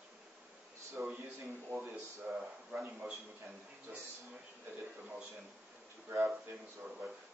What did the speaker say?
So using all this running motion, we can just edit the motion to grab things or like.